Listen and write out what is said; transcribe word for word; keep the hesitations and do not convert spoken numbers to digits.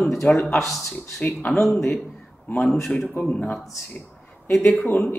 জল আসছে, সেই আনন্দে মানুষ ওই রকম নাচছে। এই দেখুন।